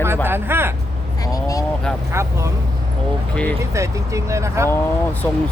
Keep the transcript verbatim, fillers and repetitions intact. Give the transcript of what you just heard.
ประมาณแสนห้า อ๋อครับ ครับผม โอเค พิเศษจริง ๆ เลยนะครับ อ๋อส่ง